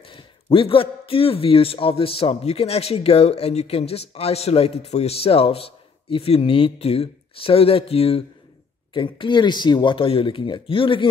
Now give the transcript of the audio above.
We've got two views of the sump. You can actually go and you can just isolate it for yourselves if you need to, so that you can clearly see what are you looking at. You're looking